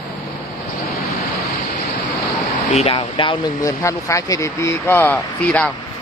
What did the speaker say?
ฟรีดาวน์ดาวน์10,000ถ้าลูกค้าเครดิตดีก็ฟรีดาวน์